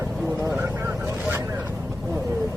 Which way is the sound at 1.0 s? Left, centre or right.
Right.